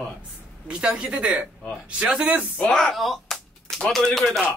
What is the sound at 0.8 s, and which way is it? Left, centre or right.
Speech, centre.